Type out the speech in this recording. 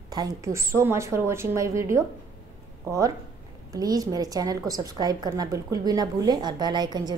Thank you so much for watching my video. और please मेरे channel को subscribe करना बिल्कुल भी ना भूलें और बेल आइकन।